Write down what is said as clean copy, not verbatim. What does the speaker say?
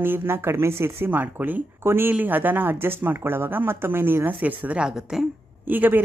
ನೀರನ್ನ ಕಡಿಮೆ ಸೇರಿಸಿ ಮಾಡ್ಕೊಳ್ಳಿ. ಕೊನೆಯಲ್ಲಿ ಹದನ ಅಡ್ಜಸ್ಟ್ ಮಾಡ್ಕೊಳ್ಳೋವಾಗ ಮತ್ತೊಮ್ಮೆ ನೀರನ್ನ ಸೇರಿಸಿದ್ರೆ ಆಗುತ್ತೆ. ಈಗ ಬೇರೆ.